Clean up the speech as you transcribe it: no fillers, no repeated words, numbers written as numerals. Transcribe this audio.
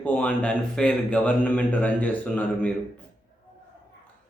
And unfair government run చేస్తున్నారు మీరు.